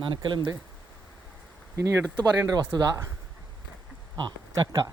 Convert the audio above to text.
നനക്കലുണ്ട്. ഇനി എടുത്തു പറയേണ്ട ഒരു വസ്തുത, ചക്ക.